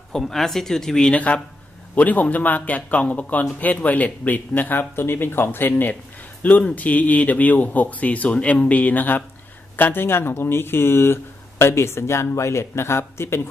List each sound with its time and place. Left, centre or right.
0.1 s speech: centre
1.1 s speech: left